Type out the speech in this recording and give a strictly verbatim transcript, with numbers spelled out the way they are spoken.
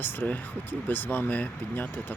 Сестри, хотів би з вами підняти таку.